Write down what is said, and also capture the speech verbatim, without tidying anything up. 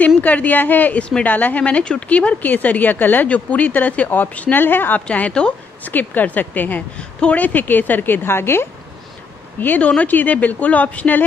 SIM कर दिया है। इसमें डाला है मैंने चुटकी भर केसरिया कलर, जो पूरी तरह से ऑप्शनल है, आप चाहें तो स्किप कर सकते हैं। थोड़े से केसर के धागे, ये दोनों चीज़ें बिल्कुल ऑप्शनल है।